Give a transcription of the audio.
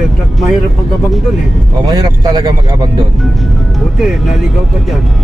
Mahirap pag-abang doon eh. O, mahirap talaga mag-abang doon. Buti, naligaw ka dyan.